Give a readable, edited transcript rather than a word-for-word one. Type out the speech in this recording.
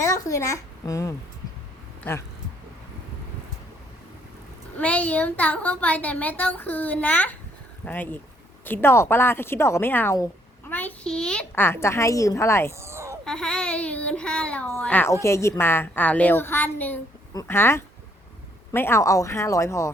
ไม่ต้องคืนนะ อืม อ่ะ แม่ยืมตังค์เข้าไปแต่ไม่ต้องคืนนะ แล้วไงอีก คิดดอกปะล่ะถ้าคิดดอกก็ไม่เอา ไม่คิด อ่ะ จะให้ยืมเท่าไหร่ ให้ยืม500 อ่ะ โอเค หยิบมา อ่ะ เร็ว 1,000 ฮะ ไม่เอา เอา500พอ